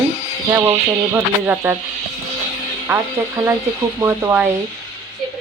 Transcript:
ह्या ववसाने भरले जातात. आजच्या खणांचे खूप महत्त्व आहे.